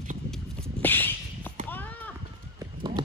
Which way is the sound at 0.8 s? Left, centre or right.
Centre.